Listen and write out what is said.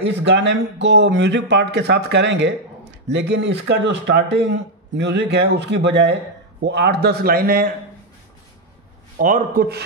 इस गाने को म्यूज़िक पार्ट के साथ करेंगे, लेकिन इसका जो स्टार्टिंग म्यूज़िक है उसकी बजाय वो 8-10 लाइनें और कुछ।